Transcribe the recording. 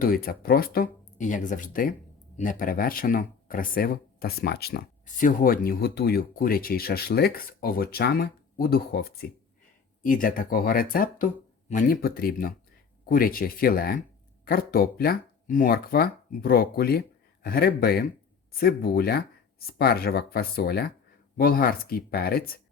Готується просто і, як завжди, неперевершено красиво та смачно. Сьогодні готую курячий шашлик з овочами у духовці. І для такого рецепту мені потрібно куряче філе, картопля, морква, брокколі, гриби, цибуля, спаржева квасоля, болгарський перець.